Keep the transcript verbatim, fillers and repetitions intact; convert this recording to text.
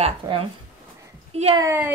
Bathroom. Yay!